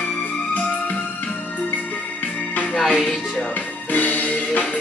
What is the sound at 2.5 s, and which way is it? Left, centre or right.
Music, left.